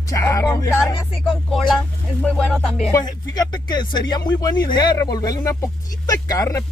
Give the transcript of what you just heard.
Charro, con carne así con cola, es muy bueno también. Pues fíjate que sería muy buena idea revolverle una poquita de carne.